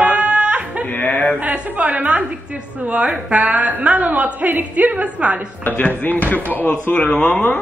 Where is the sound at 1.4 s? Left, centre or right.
Right.